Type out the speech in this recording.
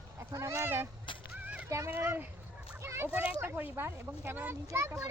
এখন আমার ক্যামেরার ওপরে একটা পরিবার এবং ক্যামেরার নিচে একটা।